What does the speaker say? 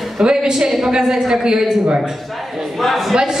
Вы обещали показать, как ее одевать. Большая.